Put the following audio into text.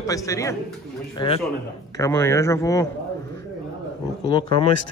Pra esteirinha? Hoje funciona já. Que amanhã eu já vou colocar uma esteirinha.